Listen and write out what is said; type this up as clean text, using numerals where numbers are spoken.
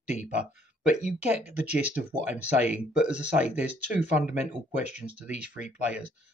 deeper. But you get the gist of what I'm saying. But as I say, there's two fundamental questions to these three players.